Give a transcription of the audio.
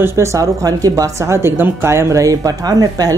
इस पर शाहरुख खान की बादशाहत एकदम कायम रही। पठान ने पहले